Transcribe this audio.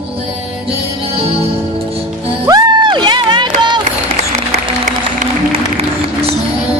Woo! Yeah, Rifles!